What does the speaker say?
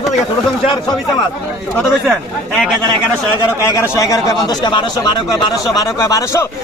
ছোট সংসার সব ইচ্ছা মাছ। কত কইছেন? 1000, 1100, 11 1100, 11 50 1200, 12 1200, 12 1200।